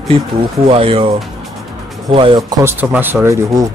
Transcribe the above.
People who are your customers already, who've